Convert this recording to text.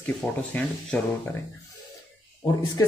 की photo send जरूर करें। और इसके